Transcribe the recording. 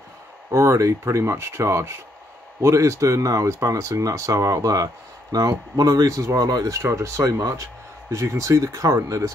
Already pretty much charged. What it is doing now is balancing that cell out there. Now, one of the reasons why I like this charger so much is you can see the current that it's